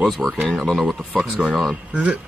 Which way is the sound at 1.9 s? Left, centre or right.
Right.